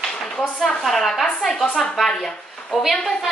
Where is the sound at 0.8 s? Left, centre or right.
Centre.